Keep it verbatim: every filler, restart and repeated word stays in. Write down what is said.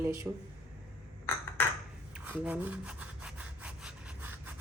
લેશું. Then.